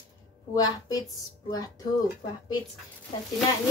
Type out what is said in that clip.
Buah peach, buah do, buah peach. Jadi ini.